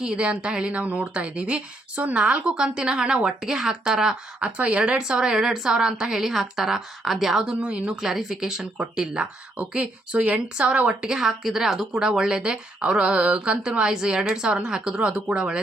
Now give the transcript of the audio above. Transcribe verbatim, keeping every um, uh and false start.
ಇದೆ ಅಂತ ಹೇಳಿ ನಾವು ನೋಡ್ತಾ ಇದ್ದೀವಿ. ಸೊ ನಾಲ್ಕು ಕಂತಿನ ಹಣ ಒಟ್ಟಿಗೆ ಹಾಕ್ತಾರಾ ಅಥವಾ ಎರಡೆರಡು ಸಾವಿರ ಎರಡೆರಡು ಸಾವಿರ ಅಂತ ಹೇಳಿ ಹಾಕ್ತಾರಾ, ಅದ್ಯಾವುದನ್ನು ಇನ್ನೂ ಕ್ಲಾರಿಫಿಕೇಶನ್ ಕೊಟ್ಟಿಲ್ಲ. ಓಕೆ, ಸೊ ಎಂಟು ಸಾವಿರ ಒಟ್ಟಿಗೆ ಹಾಕಿದರೆ ಅದು ಕೂಡ ಒಳ್ಳೆಯದೇ. ಅವರ ಕಂತಿನ ವೈಸ್ ಎರಡೆರಡು ಸಾವಿರನ ಹಾಕಿದ್ರು ಅದು ಕೂಡ ಒಳ್ಳೆಯದೇ.